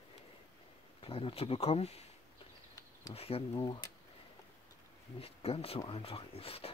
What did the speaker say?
Kleiner zu bekommen, was ja nur nicht ganz so einfach ist.